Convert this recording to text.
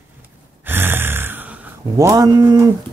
One.